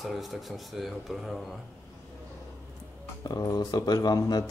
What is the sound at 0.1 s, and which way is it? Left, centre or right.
Speech, centre.